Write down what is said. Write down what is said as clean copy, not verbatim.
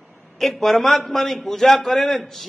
એક પરમાત્માની પૂજા કરે ને.